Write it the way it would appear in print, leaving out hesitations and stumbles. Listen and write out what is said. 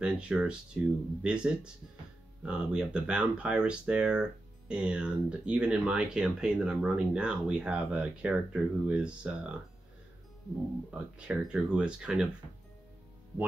Adventurers to visit. We have the Vampiress there, and even in my campaign that I'm running now, we have a character who is kind of one